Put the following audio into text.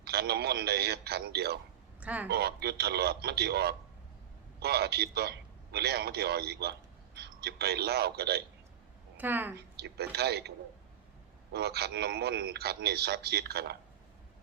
ขันน้ำมนต์ได้เฮ็ดขันเดียว ค่ะ ออกอยู่ตลอด มันสิออกพออาทิตย์บ่ มื้อแลงมันสิออกอีกบ่ จะไปลาวก็ได้ ค่ะ จะไปไทยก็ได้ เพราะว่าขันน้ำมนต์ขันนี่ศักดิ์สิทธิ์ขนาด